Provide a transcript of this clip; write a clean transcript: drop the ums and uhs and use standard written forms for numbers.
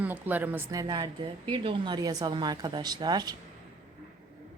Uzunluklarımız nelerdi? Bir de onları yazalım arkadaşlar.